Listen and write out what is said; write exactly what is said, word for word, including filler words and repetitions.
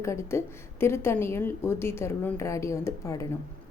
அடுத்து திருத்தணியுள் உறுதி தருளுன்ற அடியை வந்து பாடணும்.